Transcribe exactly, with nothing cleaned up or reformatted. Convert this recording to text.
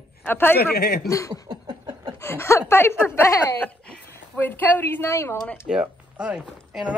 A paper, a paper bag with Cody's name on it. Yeah. Hey, and an